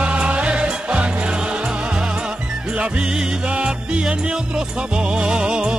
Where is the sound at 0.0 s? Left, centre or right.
Centre.